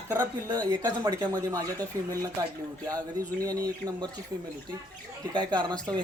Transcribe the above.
11 पिल्लं एकाच मडक्यामध्ये माझ्या त्या फिमेलनं काढली होती. अगदी जुनी आणि एक नंबरची फिमेल होती ती. काय कारणास्तव.